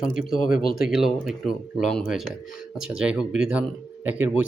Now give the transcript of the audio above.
সংক্ষিপ্তভাবে বলতে গেলেও একটু লং হয়ে যায়। আচ্ছা, যাই হোক, বিধান একের।